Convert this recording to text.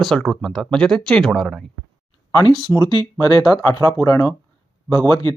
Truth म्हणतात, म्हणजे ते चेंज होणार नाही. आणि स्मृतीमध्ये येतात 18 पुराणं, भगवद्गीता.